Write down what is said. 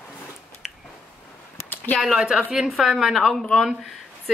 Ja, Leute, auf jeden Fall, meine Augenbrauen